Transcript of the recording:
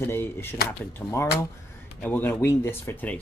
Today, it should happen tomorrow, and we're going to wing this for today.